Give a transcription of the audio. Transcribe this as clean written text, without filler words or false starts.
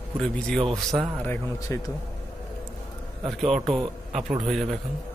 পুরো বিজি অবস্থা। আর এখন হচ্ছে এই তো আর কি অটো আপলোড হয়ে যাবে এখন।